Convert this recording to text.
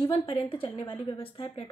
जीवन पर्यंत चलने वाली व्यवस्था है।